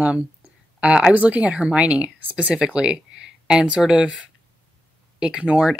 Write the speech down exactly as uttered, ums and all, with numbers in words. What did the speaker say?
Um, uh, I was looking at Hermione specifically and sort of ignored.